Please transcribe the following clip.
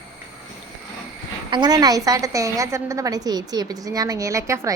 അങ്ങനെ നൈസായിട്ട് തേങ്ങ ചിരണ്ടുന്ന പണി ചേച്ചി ഏൽപ്പിച്ചിട്ട് ഞാൻ ഏലക്ക ഫ്രൈ.